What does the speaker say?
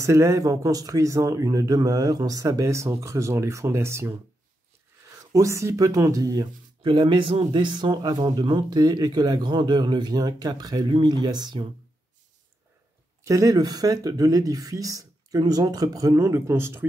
S'élève en construisant une demeure, on s'abaisse en creusant les fondations. Aussi peut-on dire que la maison descend avant de monter et que la grandeur ne vient qu'après l'humiliation. Quel est le fait de l'édifice que nous entreprenons de construire?